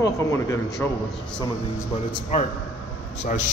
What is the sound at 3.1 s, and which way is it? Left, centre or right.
Speech, left.